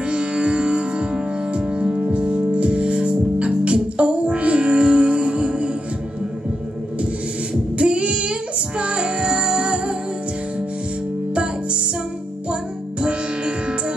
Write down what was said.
I can only be inspired by someone pulling me down.